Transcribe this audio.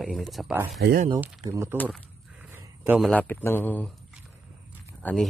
Mainit sa paa. Ayan oh, yung motor. Ito, malapit ng ani.